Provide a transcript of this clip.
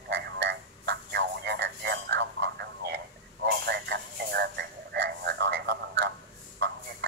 Ngày hôm nay, mặc dù Dương Trạch Dân không còn đương nhiệm, nhưng phe cánh đi lên để giết hại người tu luyện Pháp Luân Công vẫn duy.